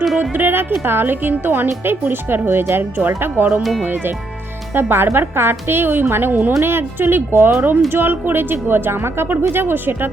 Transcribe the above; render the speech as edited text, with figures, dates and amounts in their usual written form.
রোদ্রে রাখি তাহলে কিন্তু অনেকটাই পরিষ্কার হয়ে যায়, আর জলটা গরমও হয়ে যায়। তা বারবার কাটে ওই মানে উনুনে অ্যাকচুয়ালি গরম জল করে যে জামা কাপড় ভেজাবো সেটা।